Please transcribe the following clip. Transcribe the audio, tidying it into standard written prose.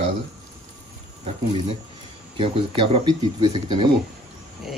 Casa. Pra comer, né? Que é uma coisa que abre o apetite. Vê esse aqui também, amor? É.